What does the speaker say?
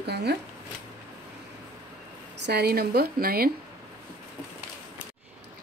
இருக்காங்க. Saree number 9.